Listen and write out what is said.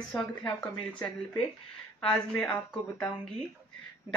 स्वागत है आपका मेरे चैनल पे। आज मैं आपको बताऊंगी।